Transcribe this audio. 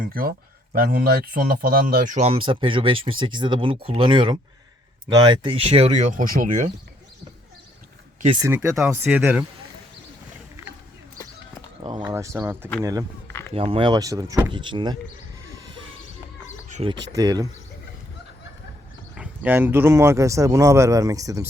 Çünkü o. Ben Hyundai Tucson'da falan da şu an mesela Peugeot 5008'de de bunu kullanıyorum. Gayet de işe yarıyor, hoş oluyor. Kesinlikle tavsiye ederim. Tamam, araçtan artık inelim. Yanmaya başladım çünkü içinde. Şuraya kilitleyelim. Yani durum bu arkadaşlar. Bunu haber vermek istedim.